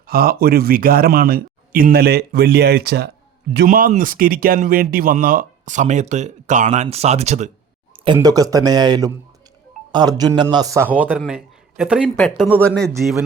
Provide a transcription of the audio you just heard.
ആ ഒരു വികാരമാണ് ഇന്നലെ വെള്ളിയാഴ്ച ജുമാ നിസ്കരിക്കാൻ വേണ്ടി വന്ന സമയത്ത് കാണാൻ സാധിച്ചത്. എന്തൊക്കെ തന്നെയായാലും അർജുൻ എന്ന സഹോദരനെ എത്രയും പെട്ടെന്ന് തന്നെ ജീവൻ.